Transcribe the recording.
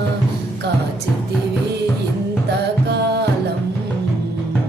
కాచితివి ఇంతకాలం.